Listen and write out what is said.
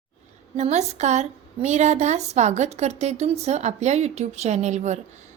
नमस्कार, मी राधा स्वागत करते तुमचं आपल्या यूट्यूब चॅनेलवर.